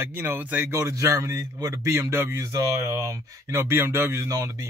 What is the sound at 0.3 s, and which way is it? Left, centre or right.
Speech, right.